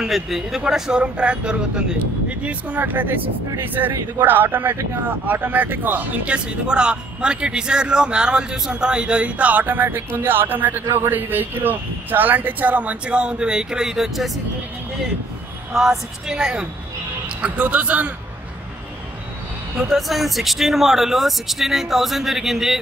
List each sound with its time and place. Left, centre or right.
0.0 s speech: centre
1.0 s a man's voice: right
2.8 s speech: right
6.2 s a man's voice: right; by 14.4 s centre
15.7 s speech: centre
17.4 s speech: right
19.9 s speech: centre